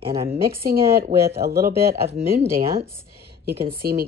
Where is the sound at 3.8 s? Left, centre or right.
Right.